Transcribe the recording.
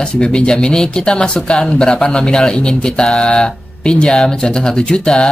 SIPinjam ini kita masukkan berapa nominal ingin kita pinjam, contoh 1 juta.